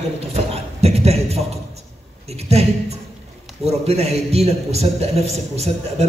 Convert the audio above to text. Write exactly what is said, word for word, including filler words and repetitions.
متفقة، تجتهد فقط، اجتهد وربنا هيديلك، وصدق نفسك وصدق بلدك.